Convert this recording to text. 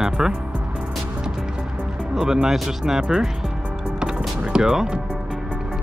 Snapper. A little bit nicer snapper. There we go.